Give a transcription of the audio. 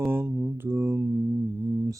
Oldum.